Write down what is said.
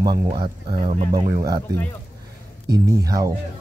Bumango at mabango yung ating inihaw.